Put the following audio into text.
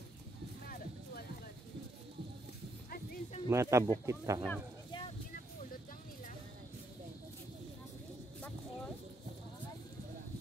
Matabok kita.